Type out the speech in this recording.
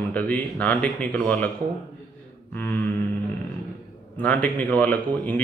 ఉంటుంది. Non technical వాళ్ళకు English.